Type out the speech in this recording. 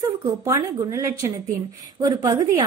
கிறிஸ்துவுக்கு ஒப்பான குணலட்சணத்தின் ஒரு பகுதியாக.